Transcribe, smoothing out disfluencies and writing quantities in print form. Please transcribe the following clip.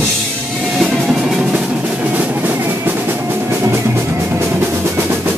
(no speech)